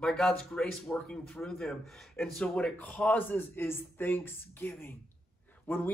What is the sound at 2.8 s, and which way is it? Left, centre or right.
Speech, left.